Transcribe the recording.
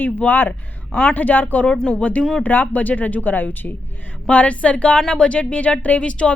વાર 8,000 કરોડનું વધુનું draft budget રજૂ કરાયું છે. ભારત સરકારના બજેટ 2023-24.